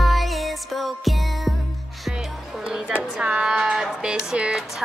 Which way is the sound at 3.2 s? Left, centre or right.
Centre.